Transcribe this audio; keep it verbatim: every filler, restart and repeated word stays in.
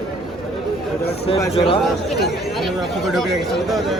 Set জোড়া। ঢুকে গেছিল তো।